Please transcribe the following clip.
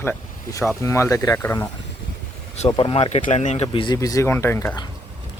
ఈ shopping mall దగ్గర ఎక్కడనో సూపర్ మార్కెట్లు అన్నీ ఇంకా బిజీ బిజీగా ఉంటాయి ఇంకా.